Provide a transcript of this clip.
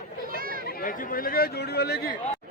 याची पहिले काय जोडीवाल्याची?